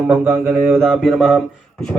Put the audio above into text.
హంకాంకదేవతాభ్య నమః. పుష్ప.